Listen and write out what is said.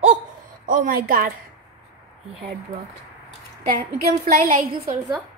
Oh my god. He had blocked. Then you can fly like this also.